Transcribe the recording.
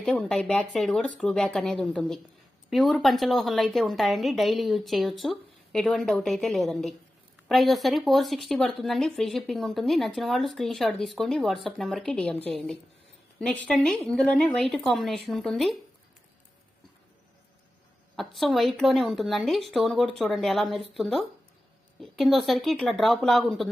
అయితే ఉంటాయి. Back side కూడా స్క్రూ బ్యాక్ అనేది ఉంటుంది. ప్యూర్ పంచలోహంలో అయితే ఉంటాయండి. డైలీ యూజ్ చేయొచ్చు, ఎటువంటి డౌట్ అయితే లేదండి. ప్రైస్ వచ్చేసరికి 460 పడుతుందండి. ఫ్రీ షిప్పింగ్ ఉంటుంది. నచ్చిన వాళ్ళు స్క్రీన్ షాట్ తీసుకోండి, వాట్సాప్ నెంబర్కి డిఎం చేయండి. నెక్స్ట్ అండి, ఇందులోనే వైట్ కాంబినేషన్ ఉంటుంది. అచ్చం వైట్లోనే ఉంటుందండి. స్టోన్ కూడా చూడండి ఎలా మెరుస్తుందో. కింద వచ్చేసరికి ఇట్లా డ్రాప్ లాగా ఉంటుంది.